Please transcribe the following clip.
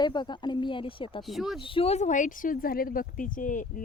बघा आणि मी आली शेतात. Shoes. Shoes, white shoes झालेत भक्तीचे.